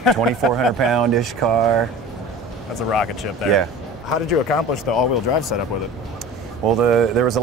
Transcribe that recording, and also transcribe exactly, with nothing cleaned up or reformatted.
twenty-four hundred pound-ish car. That's a rocket ship there. Yeah. How did you accomplish the all-wheel drive setup with it? Well, the, there was a